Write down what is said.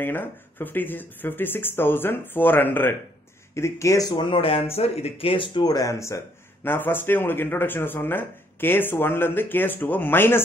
56,400. இது கேஸ் ஒன்னோட ஆன்சர், இது கேஸ் டூவோட ஆன்சர். நான் ஃபர்ஸ்டே உங்களுக்கு இன்ட்ரோடக்ஷன் சொன்னேன், கேஸ் ஒன்ல இருந்து கேஸ் டூவை மைனஸ்.